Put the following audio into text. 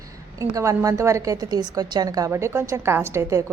ఇంకా 1 మంత్ వరకు అయితే తీసుకొచ్చాను కాబట్టి కొంచెం కాస్ట్ అయితే ఎక్కువ.